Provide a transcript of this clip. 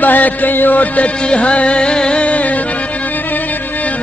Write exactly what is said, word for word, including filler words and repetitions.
बह कहीं ओट है।